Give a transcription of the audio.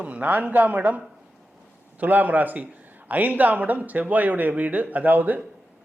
4ஆம் இடம் துலாம் ராசி, 5ஆம் இடம் செவ்வாயுடைய வீடு, அதாவது